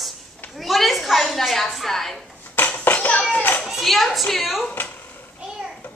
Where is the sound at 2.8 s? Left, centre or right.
Left.